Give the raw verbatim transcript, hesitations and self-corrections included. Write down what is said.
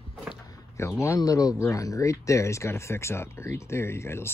Got one little run right there he's got to fix up. Right there, you guys will